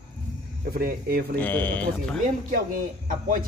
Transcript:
Eu falei, assim, mesmo que alguém apoie.